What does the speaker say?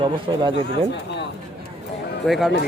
অবশ্যই বাজিয়ে দিবেন। তো এই কারণে।